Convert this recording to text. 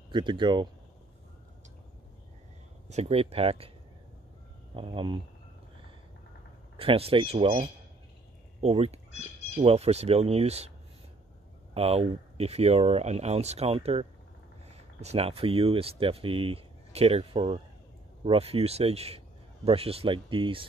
Good to go. It's a great pack. Translates well for civilian use. If you're an ounce counter, it's not for you. It's definitely catered for rough usage. Brushes like these.